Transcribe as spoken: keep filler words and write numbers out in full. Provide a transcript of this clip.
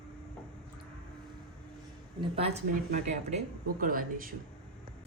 અને પાંચ મિનિટ માટે આપણે ઉકળવા દઈશું.